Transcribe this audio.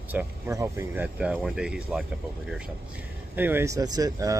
So we're hoping that one day he's locked up over here. So anyways, that's it.